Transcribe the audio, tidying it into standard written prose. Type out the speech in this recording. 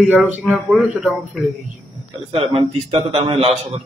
Yellow signal পড়লো, সেটা আমাকে ফেলে দিয়েছি। তাহলে স্যার মানে তিস্তাতে তার মানে লাল সাদা।